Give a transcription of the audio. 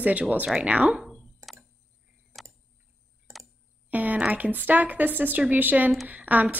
Residuals right now. And I can stack this distribution to